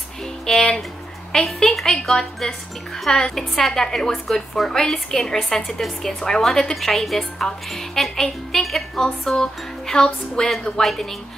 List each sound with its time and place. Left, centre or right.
0.2 s music: centre
1.3 s a woman's voice: centre
10.8 s a woman's voice: centre